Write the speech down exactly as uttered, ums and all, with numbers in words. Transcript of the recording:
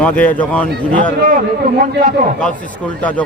আমাদের যখন junior girls স্কুলটা।